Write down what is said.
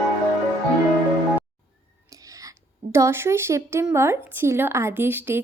10ই September ছিল আদির day.